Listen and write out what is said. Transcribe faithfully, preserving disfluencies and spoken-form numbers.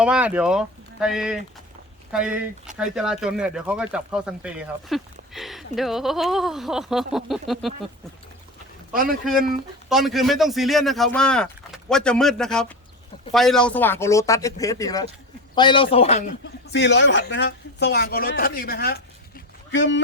ราะว่าเดี๋ยวใคร ใครใครจราจนเนี่ยเดี๋ยวเขาก็จับเข้าซังเตครับ โด ตอนกลางคืนตอนกลางคืนไม่ต้องซีเรียสนะครับว่าว่าจะมืดนะครับ ไฟเราสว่างกว่าโลตัสเอ็กเพรสอีกนะไฟเราสว่าง สี่ร้อย วัตต์นะฮะสว่างกว่าโลตัสอีกนะฮะ คือ